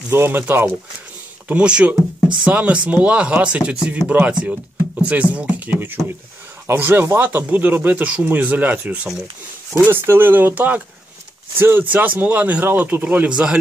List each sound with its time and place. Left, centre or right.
0.1 s speech: right
1.5 s speech: centre
9.8 s speech: right
13.3 s speech: centre